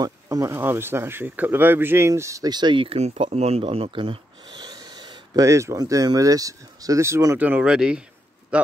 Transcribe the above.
I might harvest that actually. A couple of aubergines. They say you can pot them on, but I'm not gonna. But here's what I'm doing with this. So this is one I've done already. That